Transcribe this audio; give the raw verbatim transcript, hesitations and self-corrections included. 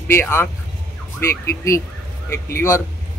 બે આંખ, બે કિડની, એક લીવર.